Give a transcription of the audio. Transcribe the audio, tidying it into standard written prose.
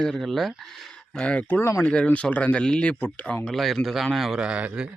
மனிதர்களில் குள்ள மனிதர்கள்னு சொல்கிற இந்த லில்லிபுட் அவங்கெல்லாம் இருந்ததான ஒரு இது.